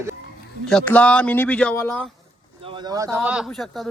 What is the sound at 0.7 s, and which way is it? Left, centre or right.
Speech, centre.